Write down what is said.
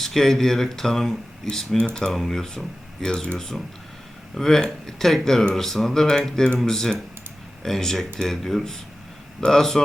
Key diyerek tanım ismini tanımlıyorsun, yazıyorsun ve tagler arasına da renklerimizi enjekte ediyoruz. Daha sonra